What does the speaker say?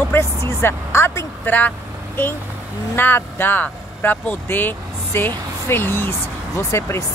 Não precisa adentrar em nada para poder ser feliz. Você precisa.